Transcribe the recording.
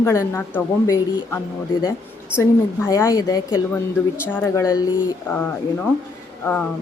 ಗಳನ್ನು ತಗೊಬೇಡಿ ಅನ್ನೋದಿದೆ. ಸೊ ನಿಮಗೆ ಭಯ ಇದೆ ಕೆಲವೊಂದು ವಿಚಾರಗಳಲ್ಲಿ.